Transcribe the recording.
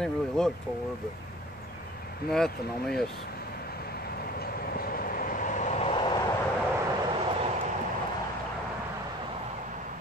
Didn't really look for her, but nothing on this.